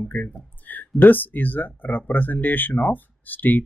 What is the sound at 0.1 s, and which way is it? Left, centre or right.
Speech, left.